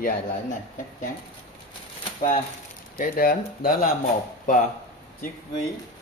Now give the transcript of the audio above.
Dài lại này chắc chắn. Và cái đến đó là một chiếc ví.